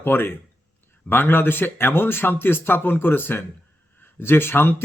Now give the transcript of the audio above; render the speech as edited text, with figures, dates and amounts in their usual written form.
পরে বাংলাদেশে এমন শান্তি স্থাপন করেছেন যে শান্তি।